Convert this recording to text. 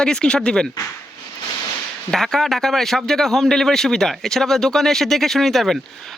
Screenshot দিবেন। ঢাকা, ঢাকার বাইরে সব জায়গায় হোম ডেলিভারি সুবিধা। এছাড়া আপনার দোকানে এসে দেখে শুনে নিতে পারবেন।